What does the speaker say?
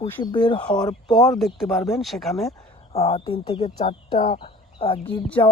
কুশি বের হওয়ার পর দেখতে পারবেন সেখানে 3 থেকে 4টা গির্জা।